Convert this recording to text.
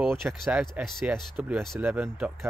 Check us out, scsws11.co.uk.